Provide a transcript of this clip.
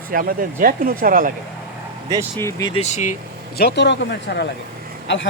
আমাদের যে কোনো চারা লাগে, দেশি বিদেশি যত রকমের চারা লাগে।